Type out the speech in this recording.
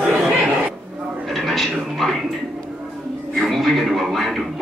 A dimension of mind. You're moving into a land of